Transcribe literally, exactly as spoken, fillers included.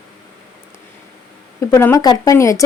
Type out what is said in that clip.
இப்போ நம்ம கட் பண்ணி வச்ச